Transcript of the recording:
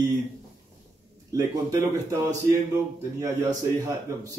Y le conté lo que estaba haciendo, tenía ya 6